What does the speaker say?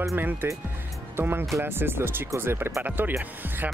Usualmente toman clases los chicos de preparatoria.